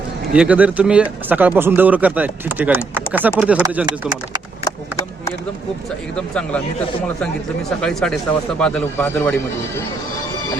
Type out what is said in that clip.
एकंदरीत तुम्ही सकाळपासून दौरा करताय ठिकठिकाणी, कसा प्रतिसाद आहे जनतेचा तुम्हाला? एकदम एकदम खूप एकदम चांगला. मी तर तुम्हाला सांगितलं, मी सकाळी 6:30 वाजता बादलवाडीमध्ये होतो. आणि